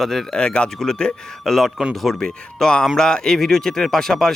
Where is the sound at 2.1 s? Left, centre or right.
Centre.